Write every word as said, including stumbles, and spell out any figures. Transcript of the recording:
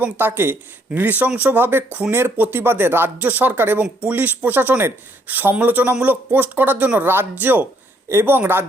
এবং তাকে নৃশংসভাবে খুনের প্রতিবাদে রাজ্য সরকার এবং পুলিশ প্রশাসনের সমালোচনামূলক পোস্ট করার জন্য রাজ্য এবং রাজ্য।